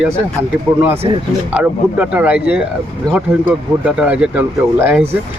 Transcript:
আছে, শান্তিপূৰ্ণ আছে আৰু ভোটদাতা ৰাইজে, বৃহৎ সংখ্যক ভোটদাতা ৰাইজে তেওঁলোকে ওলাই আহিছে।